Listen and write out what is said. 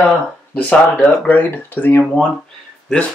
Decided to upgrade to the M1. This